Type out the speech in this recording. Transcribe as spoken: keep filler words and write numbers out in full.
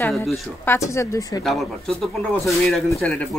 দুইশো। পাঁচ হাজার দুইশো। ডাবল পার। চোদ্দ পনেরো বছর মেয়েরা কিন্তু চাইলে এটা।